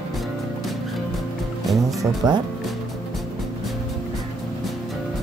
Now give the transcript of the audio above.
இதுவும் சூப்பர்.